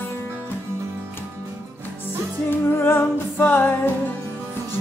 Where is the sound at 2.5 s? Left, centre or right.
Left.